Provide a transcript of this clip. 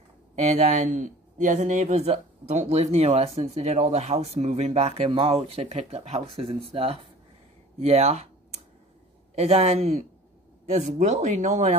And then the other neighbors don't live near us since they did all the house moving back in March. They picked up houses and stuff. Yeah. And then there's really no one